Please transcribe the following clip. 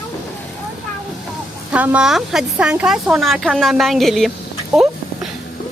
Tamam. Hadi sen kay, sonra arkandan ben geleyim. Hop.